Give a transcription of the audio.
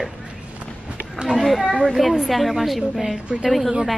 We have to sit here while she prepared. Then we could go back.